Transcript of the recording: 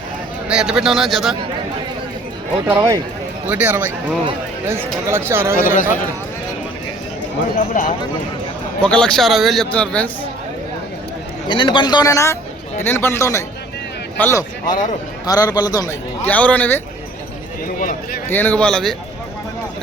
నా ఎట్లా పెట్టినావునా జత? 160. 160 ఫ్రెండ్స్, 1,60,000. 1,60,000 చెప్తున్నారు ఫ్రెండ్స్. ఎన్నెన్ని పళ్ళతో ఉన్నాయినా? ఎన్నెన్ని పళ్ళతో ఉన్నాయి పళ్ళు? ఆరు. ఆరారు పళ్ళతో ఉన్నాయి. ఎవరు అనేవి? ఏనుగు బాలు అవి.